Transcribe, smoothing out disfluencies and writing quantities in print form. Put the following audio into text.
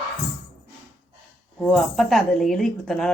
ஓ, அப்போ தான் அதில் எழுதி கொடுத்தனால.